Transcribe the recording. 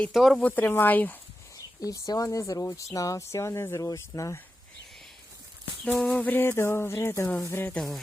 І торбу тримаю. І все незручно, все незручно. Добре, добре, добре, добре.